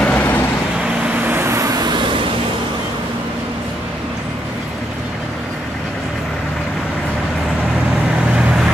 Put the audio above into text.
(no speech)